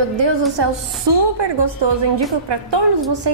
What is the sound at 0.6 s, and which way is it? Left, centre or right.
A woman's voice, right.